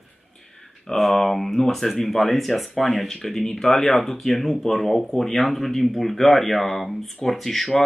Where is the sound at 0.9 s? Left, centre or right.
Centre.